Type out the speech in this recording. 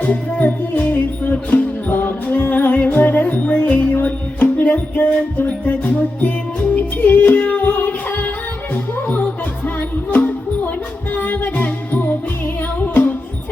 เธอที่สุดบอกเลยว่ารักไม่หยุดรักเกินจุดจะชุดจริงเชียว เธอนั้นคู่กับฉันมดคู่น้ำตามาดันคู่เปรียว